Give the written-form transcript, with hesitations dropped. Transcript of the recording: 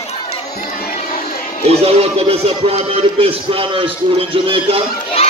Is Oracabessa Primary the best primary school in Jamaica?